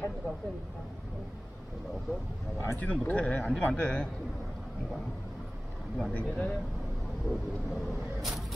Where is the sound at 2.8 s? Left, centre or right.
Left.